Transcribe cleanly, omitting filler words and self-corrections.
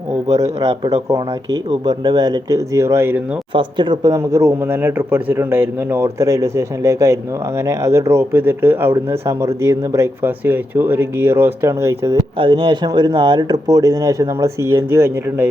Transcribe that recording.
Uber റാപ്പിഡൊക്കെ ഓണാക്കി. ഊബറിന്റെ wallet 0 ആയിരുന്നു. First trip നമുക്ക് റൂമിൽ തന്നെ ട്രിപ്പ് അടിച്ചിട്ടുണ്ടായിരുന്നു. North railway സ്റ്റേഷനിലേക്കായിരുന്നു. അങ്ങനെ അത് ഡ്രോപ്പ് ചെയ്തിട്ട് അവിടുന്ന് സമൃദ്ധിയിൽ നിന്ന് ബ്രേക്ക്ഫാസ്റ്റ് കഴിച്ചു. ഒരു ഗീ റോസ്റ്റാണ് കഴിച്ചത്. അതിനുശേഷം ഒരു 4 ട്രിപ്പ് ഓടിയതിനു ശേഷം നമ്മളെ CNG കഴിഞ്ഞിട്ടുണ്ടായിരുന്നു.